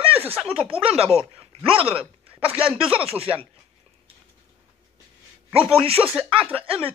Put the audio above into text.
C'est ça notre problème d'abord. L'ordre. Parce qu'il y a un désordre social. L'opposition, c'est entre un